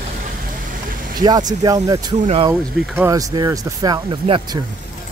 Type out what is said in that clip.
Piazza del Nettuno is because there's the Fountain of Neptune.